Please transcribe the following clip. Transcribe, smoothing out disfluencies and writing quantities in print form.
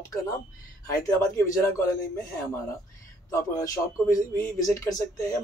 का नाम हैदराबाद के विजयनगर कॉलोनी में है हमारा, तो आप शॉप को भी विजिट कर सकते हैं।